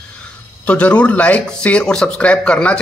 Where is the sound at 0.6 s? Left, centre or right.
Centre.